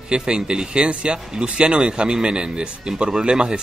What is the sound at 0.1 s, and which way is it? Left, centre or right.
Speech, right.